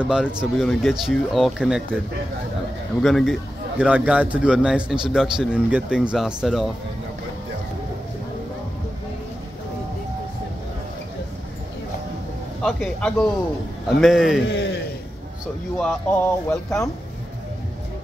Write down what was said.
About it, so we're gonna get you all connected, and we're gonna get our guide to do a nice introduction and get things all set off. Okay, I go. Amen. So you are all welcome.